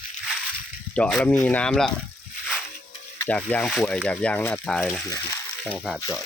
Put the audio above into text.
เจาะแล้วมีน้ำละ จากยางป่วยจากยางหน้าตายนะเนี่ยช่างผาดเจาะ